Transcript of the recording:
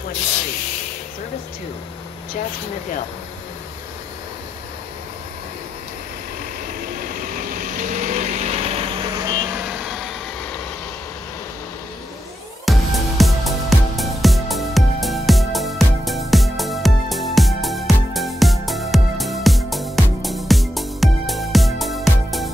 23. Service to Chestnut Hill.